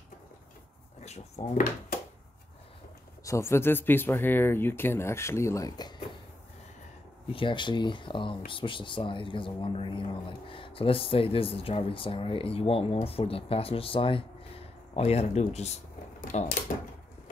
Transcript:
Extra foam. So for this piece right here, you can actually switch the side. If you guys are wondering, you know, like, so let's say this is the driving side, right? And you want one for the passenger side. All you have to do is just